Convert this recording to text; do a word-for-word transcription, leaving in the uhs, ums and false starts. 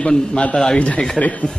પણ માતા આવી જાય ખરી.